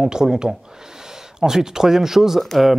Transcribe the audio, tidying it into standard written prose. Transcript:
Trop longtemps. Ensuite, troisième chose,